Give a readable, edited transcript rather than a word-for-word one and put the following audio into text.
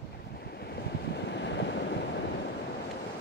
(no speech)